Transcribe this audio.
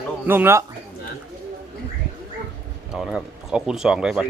นุ่มเนาะ เอานะครับเอาคูณสองเลยบัด